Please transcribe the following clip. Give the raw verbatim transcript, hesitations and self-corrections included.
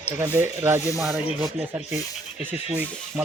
एखादे राजे महाराजे झोपल्यासारखी तशी सोय मला.